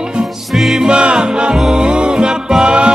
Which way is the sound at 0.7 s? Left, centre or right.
Right.